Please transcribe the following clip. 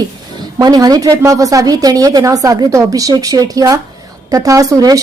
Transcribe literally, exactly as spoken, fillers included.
મને હની ટ્રેપમાં ફસાવી તેણીએ તેના સાગરીતો અભિષેક શેઠિયા તથા સુરેશ.